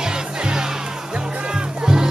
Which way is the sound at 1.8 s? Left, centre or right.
Centre.